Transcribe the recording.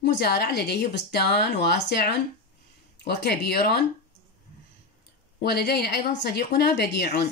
مزارع لديه بستان واسع وكبير. ولدينا أيضا صديقنا بديع.